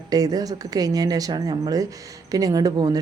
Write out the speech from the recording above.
ചെയ്ത് അതൊക്കെ കഴിഞ്ഞതിന് ശേഷമാണ് നമ്മൾ പിന്നെ ഇങ്ങോട്ട് പോകുന്നത്.